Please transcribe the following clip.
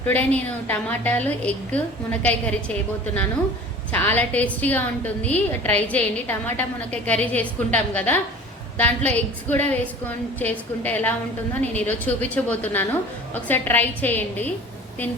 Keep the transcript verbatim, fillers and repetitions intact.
Today నేను టమాటాలు, egg, మునక్కాయ కర్రీ చేయబోతున్నాను. చాలా టేస్టీగా ఉంటుంది, ట్రై చేయండి. టమాటా మునక్కాయ కర్రీ చేసుకుంటాం కదా, దాంట్లో ఎగ్స్ కూడా వేసుకొని చేసుకుంటే ఎలా ఉంటుందో నేను ఈరోజు చూపించబోతున్నాను. ఒకసారి ట్రై చేయండి. దీనికి.